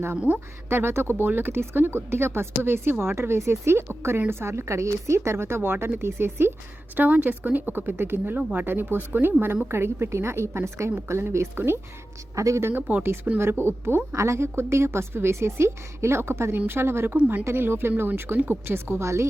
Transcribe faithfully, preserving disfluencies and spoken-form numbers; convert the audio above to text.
తర్వాత ఒక బౌల్లోకి తీసుకొని కొద్దిగా పసుపు వేసి వాటర్ వేసేసి ఒక్క రెండు సార్లు కడిగేసి తర్వాత వాటర్ని తీసేసి స్టవ్ ఆన్ చేసుకొని ఒక పెద్ద గిన్నెలో వాటర్ని పోసుకొని మనము కడిగి పెట్టిన ఈ పనసకాయ ముక్కలను వేసుకొని అదేవిధంగా పావు టీ స్పూన్ వరకు ఉప్పు, అలాగే కొద్దిగా పసుపు వేసేసి ఇలా ఒక పది నిమిషాల వరకు మంటని లో ఫ్లేమ్లో ఉంచుకొని కుక్ చేసుకోవాలి.